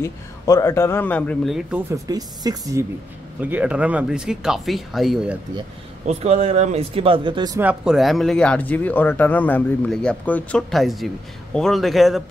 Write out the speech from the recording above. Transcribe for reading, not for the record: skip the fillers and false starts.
और internal memory मिलेगी 256 GB, मतलब कि इंटरनल मेमोरी इसकी काफ़ी हाई हो जाती है। उसके बाद अगर हम इसकी बात करें तो इसमें आपको रैम मिलेगी 8 GB और इंटरनल मेमोरी मिलेगी आपको 128 GB। Overall देखा जाए तो।